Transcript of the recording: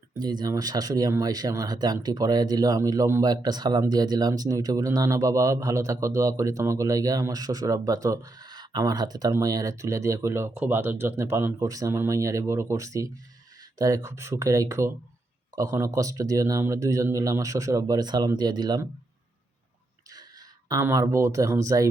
এই যে আমার শাশুড়ি আম্মা এসে আমার হাতে আংটি পরাইয়া দিল, আমি লম্বা একটা সালাম দিয়ে দিলাম। তিনি উঠে বলল, না না বাবা, ভালো থাকো, দোয়া করি তোমাকে লাইগা। আমার শ্বশুর আব্বা তো আমার হাতে তার মাইয়ারে তুলে দিয়ে কইলো, খুব আদর যত্নে পালন করছি, আমার মাইয়ারে বড় করছি, তারে খুব সুখে রাখো, কখনো কষ্ট দিও না। আমরা দুইজন মিলে আমার শ্বশুর আব্বারে সালাম দিয়ে দিলাম। আমার বউ তো এখন যাই।